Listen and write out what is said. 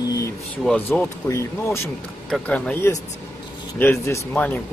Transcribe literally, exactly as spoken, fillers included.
И всю азотку, и, ну, в общем, как она есть. Я здесь маленькую.